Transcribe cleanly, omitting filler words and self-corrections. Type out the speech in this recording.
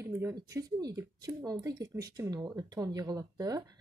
1 milyon 200 min idi. 2010-da 72 min ton yığılıbdır.